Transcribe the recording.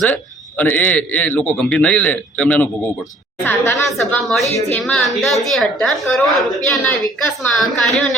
અને એ લોકો ગંભીર નહીં લે તો એમને એનું ભોગવવું પડશે. સાધારણ સભા મળી, જેમાં અંદાજે 18 કરોડ રૂપિયાના વિકાસમાં કાર્યોના.